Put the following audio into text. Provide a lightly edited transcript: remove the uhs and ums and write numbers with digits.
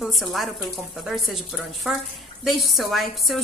Pelo celular ou pelo computador, seja por onde for. Deixe o seu like, seu